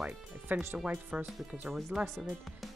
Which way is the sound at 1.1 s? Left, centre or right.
Centre.